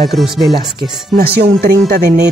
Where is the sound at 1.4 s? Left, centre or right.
Right.